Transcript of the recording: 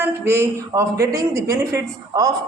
Way of getting the benefits of